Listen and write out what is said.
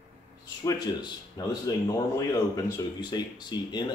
Switches. Now this is a normally open, so if you see